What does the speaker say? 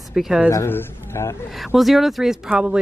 Because, well, 0 to 3 is probably